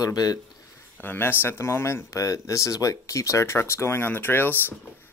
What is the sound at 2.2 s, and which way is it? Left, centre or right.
Speech, left.